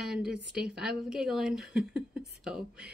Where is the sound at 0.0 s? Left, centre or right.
Centre.